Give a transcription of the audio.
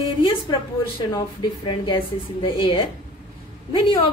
Various proportion of different gases in the air. When you